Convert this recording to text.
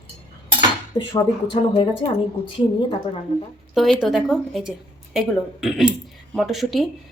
তো সবই গুছানো হয়ে গেছে, আমি গুছিয়ে নিয়ে তারপর রান্নাটা। তো এই তো দেখো, এই যে এগুলো মটরশুঁটি।